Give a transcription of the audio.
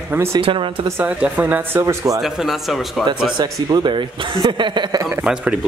Let me see. Turn around to the side. Definitely not Silver Squad. It's definitely not Silver Squad. That's a sexy blueberry. Mine's pretty blue.